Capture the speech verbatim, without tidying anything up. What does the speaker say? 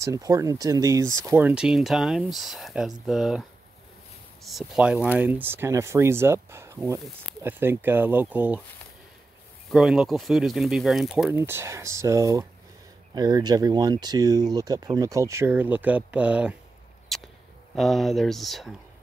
It's important in these quarantine times as the supply lines kind of freeze up. I think uh, local growing local food is gonna be very important. So I urge everyone to look up permaculture, look up, uh, uh, there's